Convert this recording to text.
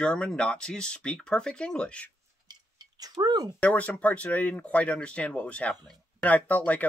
German Nazis speak perfect English. True. There were some parts that I didn't quite understand what was happening. And I felt like I